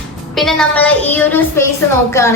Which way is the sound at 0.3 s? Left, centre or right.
Centre.